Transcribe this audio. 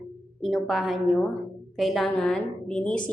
Inupahan nyo. Kailangan linisin.